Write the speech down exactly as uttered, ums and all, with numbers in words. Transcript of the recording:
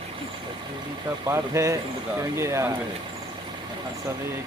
प्रकृति का पार्ट है, क्योंकि हाँ, सभी।